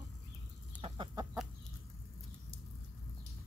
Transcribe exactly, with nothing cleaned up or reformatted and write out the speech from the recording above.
(no speech)